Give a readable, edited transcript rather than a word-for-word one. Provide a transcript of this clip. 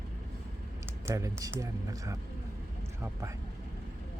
Terentian นะครับ เข้าไป